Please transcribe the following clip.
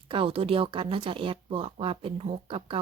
9ตัวเดียวกันเนาะจ้ะแอดบอกว่าเป็น6กับ9